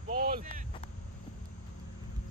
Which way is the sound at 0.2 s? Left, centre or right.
Right.